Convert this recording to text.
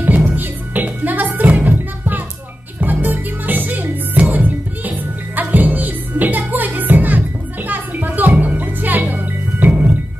Птиц, в новостройках на Парковом и в потоке машин, судей, плиз, оглянись, не такой диссонанс был заказан потомкам Курчатова.